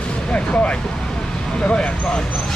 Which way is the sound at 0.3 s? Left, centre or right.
Left.